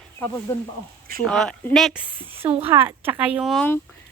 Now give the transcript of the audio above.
Tapos doon pa, oh. Oh, next, suha. Tsaka yung